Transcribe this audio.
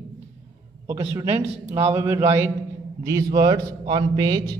Okay students, now we will write these words on page.